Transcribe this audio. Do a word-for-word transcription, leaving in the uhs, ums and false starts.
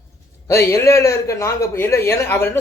அதாவது எல்லையில் இருக்க நாங்கள் எல்லை, அவர் என்ன.